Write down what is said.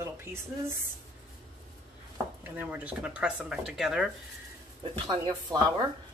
Little pieces. And then we're just going to press them back together with plenty of flour.